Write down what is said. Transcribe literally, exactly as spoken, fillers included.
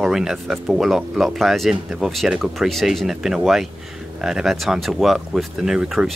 Orient have, have brought a lot, a lot of players in. They've obviously had a good pre-season. They've been away. Uh, they've had time to work with the new recruits.